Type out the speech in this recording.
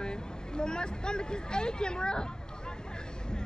But my stomach is aching, bro.